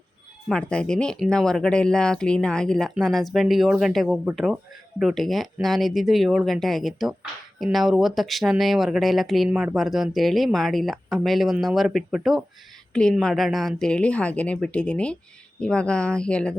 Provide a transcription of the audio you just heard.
ಮಾಡ್ತಾಯಿದ್ದೀನಿ. ಇನ್ನು ಹೊರಗಡೆ ಎಲ್ಲ ಕ್ಲೀನ್ ಆಗಿಲ್ಲ. ನನ್ನ ಹಸ್ಬೆಂಡ್ 7 ಗಂಟೆಗೆ ಹೋಗ್ಬಿಟ್ರು ಡ್ಯೂಟಿಗೆ. ನಾನು ಇದ್ದಿದ್ದು 7 ಗಂಟೆ ಆಗಿತ್ತು. ಇನ್ನು ಅವ್ರು ಹೋದ ತಕ್ಷಣವೇ ಹೊರಗಡೆ ಎಲ್ಲ ಕ್ಲೀನ್ ಮಾಡಬಾರ್ದು ಅಂತೇಳಿ ಮಾಡಿಲ್ಲ. ಆಮೇಲೆ 1 ಅವರ್ ಬಿಟ್ಬಿಟ್ಟು ಕ್ಲೀನ್ ಮಾಡೋಣ ಅಂತೇಳಿ ಹಾಗೇ ಬಿಟ್ಟಿದ್ದೀನಿ. ಇವಾಗ ಎಲ್ಲದು.